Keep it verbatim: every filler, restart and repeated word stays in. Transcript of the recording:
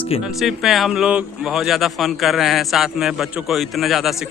Internship में हम लोग बहुत ज़्यादा फन कर रहे हैं, साथ में बच्चों को इतना ज़्यादा।